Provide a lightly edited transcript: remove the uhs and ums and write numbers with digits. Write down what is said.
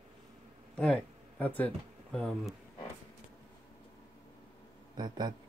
Alright, that's it. That.